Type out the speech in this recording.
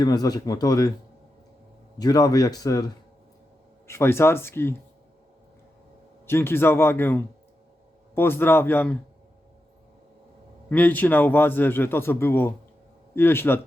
Nazywać jak motory. Dziurawy jak ser szwajcarski. Dzięki za uwagę. Pozdrawiam. Miejcie na uwadze, że to, co było ileś lat